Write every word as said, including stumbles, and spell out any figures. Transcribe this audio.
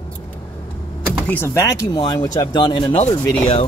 Piece of vacuum line, which I've done in another video.